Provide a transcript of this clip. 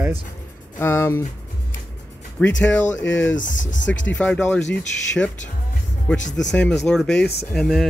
Guys. Retail is $65 each shipped, which is the same as Lord of Bass, and then